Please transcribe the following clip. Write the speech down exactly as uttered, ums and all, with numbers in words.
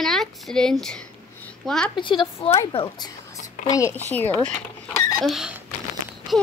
An accident. What happened to the flyboat? Let's bring it here. Ugh.